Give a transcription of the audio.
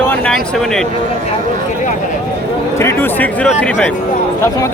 1978326035। সবসময়।